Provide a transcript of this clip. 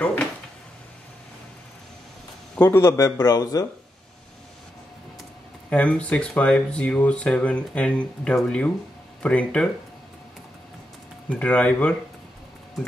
Go to the web browser, M6507NW printer driver.